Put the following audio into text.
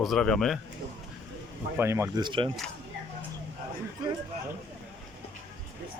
Pozdrawiamy. Od pani Magdy sprzęt.